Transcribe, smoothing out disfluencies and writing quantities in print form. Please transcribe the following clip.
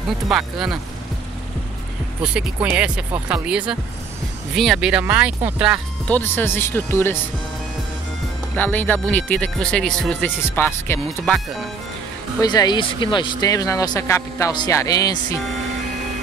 Muito bacana. Você que conhece a Fortaleza, vir à beira-mar encontrar todas essas estruturas, além da boniteza que você desfruta desse espaço que é muito bacana. Pois é isso que nós temos na nossa capital cearense.